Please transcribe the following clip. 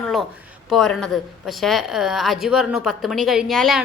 പോരണത്. പക്ഷേ അജു പറഞ്ഞു 10 മണി കഴിഞ്ഞാലാണ്.